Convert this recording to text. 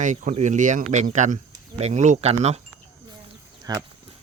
ให้คนอื่นเลี้ยงแบ่งกัน แบ่งลูกกันเนาะ ครับ